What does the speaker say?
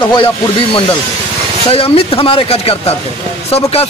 हो या पूर्वी मंडल हो, संयमित हमारे कार्यकर्ता थे, सबका।